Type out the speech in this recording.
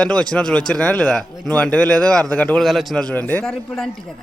అంటే వచ్చినారు చూడు, వచ్చినా లేదా? నువ్వు అంటే లేదు, అర్ధ గంట కూడా కాలే వచ్చినారు చూడండి. ఇప్పుడు అంటే కదా.